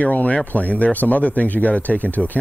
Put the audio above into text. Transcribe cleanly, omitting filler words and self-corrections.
Your own airplane, there are some other things you got to take into account.